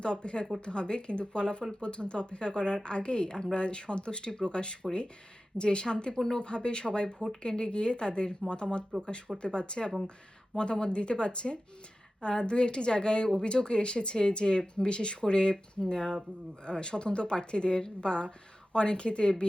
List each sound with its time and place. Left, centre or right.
0.0 s a woman's voice: left
6.1 s speech: centre
6.4 s a woman's voice: left